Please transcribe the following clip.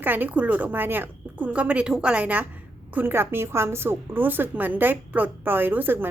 การที่คุณหลุดออกมาเนี่ย คุณก็ไม่ได้ทุกข์อะไรนะ คุณกลับมีความสุข รู้สึกเหมือนได้ปลดปล่อย รู้สึกเหมือน